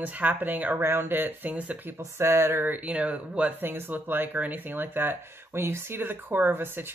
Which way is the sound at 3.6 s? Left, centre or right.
Right.